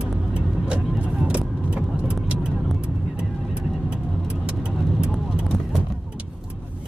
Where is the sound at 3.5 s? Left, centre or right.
Right.